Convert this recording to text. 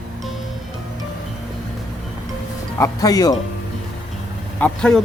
앞 타이어도.